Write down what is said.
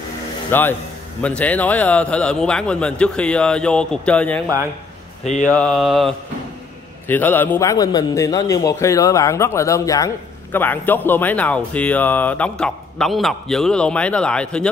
Rồi mình sẽ nói thể loại mua bán bên mình trước khi vô cuộc chơi nha các bạn. Thì thể loại mua bán bên mình thì nó như một khi đó các bạn, rất là đơn giản. Các bạn chốt lô máy nào thì đóng cọc, đóng nọc giữ lô máy đó lại. Thứ nhất.